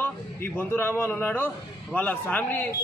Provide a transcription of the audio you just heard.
ఈ బొంతు రాము అని ఉన్నాడు. వాళ్ళ ఫ్యామిలీ.